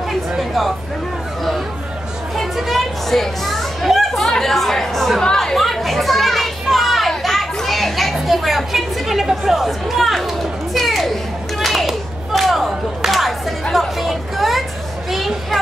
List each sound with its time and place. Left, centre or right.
0.4 s speech: centre
2.3 s speech: centre
5.2 s children playing: centre
15.0 s speech: centre